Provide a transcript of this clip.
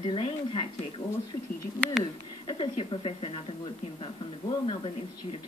Delaying tactic or strategic move? Associate Professor Nattawut Pimpa from the Royal Melbourne Institute of